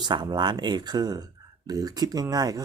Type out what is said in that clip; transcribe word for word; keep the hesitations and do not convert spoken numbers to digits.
สาม ล้านเอเคอร์ หรือคิดง่ายๆก็